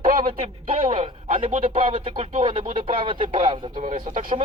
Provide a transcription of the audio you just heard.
Правити долар, а не буде правити культура, не буде правити правда, товариство. Так що ми.